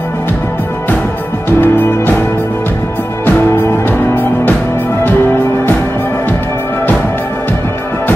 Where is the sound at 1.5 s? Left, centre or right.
Left.